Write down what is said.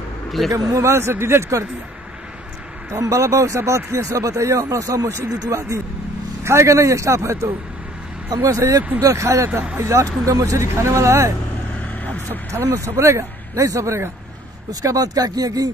Mobile से delete कर दिया। तो हम बाला बाबू से बात किए, सब बताइए हमारा सब मछली लुटवा दी, खाएगा नहीं स्टाफ है तो हमको सर 1 कुंटल खाया जाता है, 8 कुंटल मछली खाने वाला है, अब सब थाने में सपरेगा नहीं सपरेगा। उसका बाद क्या किया कि।